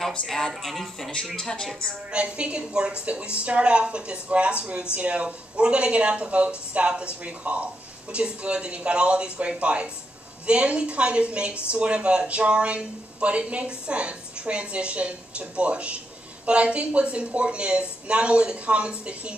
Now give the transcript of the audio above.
Helps add any finishing touches. I think it works that we start off with this grassroots, you know, we're going to get out the vote to stop this recall, which is good. Then you've got all of these great bites. Then we kind of make sort of a jarring, but it makes sense, transition to Bush. But I think what's important is not only the comments that he